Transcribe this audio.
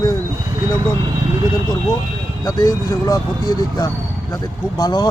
বিনম্র নিবেদন করব যাতে এই বিষয়গুলো খতিয়ে দেখা যাতে খুব ভালো হয়।